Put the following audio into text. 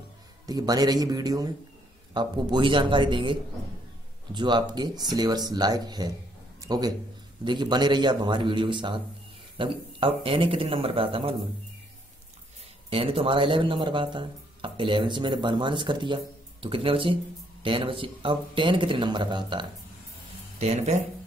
देखिए बने रहिए वीडियो में, आपको वही जानकारी देंगे जो आपके सिलेबस लायक है। ओके, देखिए बने रहिए आप हमारी वीडियो के साथ। अब Na कितने नंबर पर आता है मालूम है? Na तो हमारा 11 नंबर पर आता है। अब 11 से मैंने 1 माइनस कर दिया तो कितने बचे? 10 बचे। अब 10 कितने नंबर पर आता है? 10 पे।